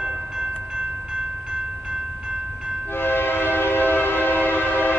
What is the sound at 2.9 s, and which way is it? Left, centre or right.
Train, left.